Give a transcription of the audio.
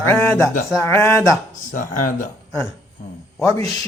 സആദ. സആദ.